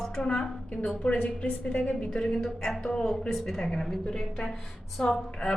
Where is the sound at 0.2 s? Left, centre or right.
Centre.